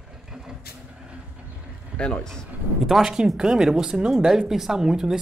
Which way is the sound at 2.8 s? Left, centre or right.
Centre.